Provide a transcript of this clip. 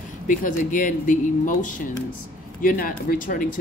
Because again, the emotions, you're not returning to